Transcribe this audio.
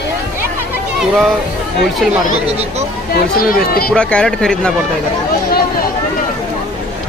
पूरा wholesale market है, wholesale में बेचते, पूरा कैरेट खरीदना पड़ता है इधर।